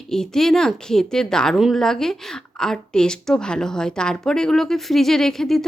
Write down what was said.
এতে না খেতে দারুণ লাগে আর টেস্টও ভালো হয়। তারপর এগুলোকে ফ্রিজে রেখে দিতে।